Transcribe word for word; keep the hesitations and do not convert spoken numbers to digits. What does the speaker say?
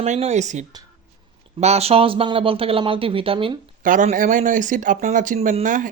Amino acid বা সহজ বাংলা বলতে গেলে মাল্টিভিটামিন। কারণ অ্যামাইনো অ্যাসিড আপনারা চিনবেন না।